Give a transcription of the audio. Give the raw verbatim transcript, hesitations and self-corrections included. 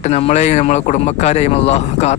നമ്മളെയും നമ്മളെ കുടുംബക്കാരെയും അള്ളാഹു കാ.